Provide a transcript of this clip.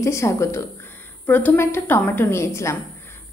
স্বাগত। প্রথমে একটা টমেটো নিয়েছিলাম।